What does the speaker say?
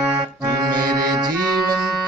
तू मेरे जीवन।